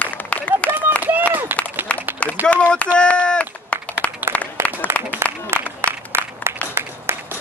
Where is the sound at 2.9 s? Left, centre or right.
Centre.